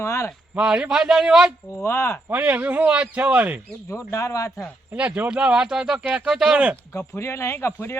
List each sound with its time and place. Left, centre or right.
0.0 s a sound: left
0.5 s speech: centre
1.8 s speech: left
2.3 s a man's voice: centre
3.8 s speech: left
4.9 s speech: centre
6.9 s speech: left